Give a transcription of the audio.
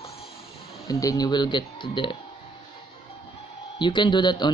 And then you will get to there. You can do that on